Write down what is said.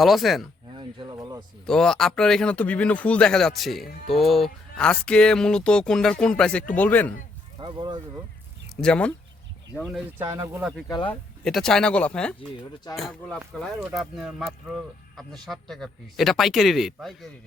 ভালো আছেন? হ্যাঁ, ইনশাল্লাহ ভালো আছি। তো আপনার এখানে তো বিভিন্ন ফুল দেখা যাচ্ছে, তো আজকে মূলত কোনটার কোন প্রাইস একটু বলবেন? হ্যাঁ, বলা যাবো। যেমন? যেমন এই যে চায়না গোলাপি কালার। এটা চায়না গোলাপ, হ্যাঁ? জি, ওটা চায়না গোলাপ কালার, ওটা আপনার মাত্র আপনার 60 টাকা পিস। এটা পাইকারি রেট? পাইকারি।